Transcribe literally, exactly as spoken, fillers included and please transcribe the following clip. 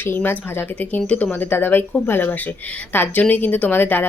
সেই মাছ ভাজা খেতে কিন্তু তোমাদের দাদাভাই খুব ভালোবাসে, তার জন্যই কিন্তু তোমাদের দাদা।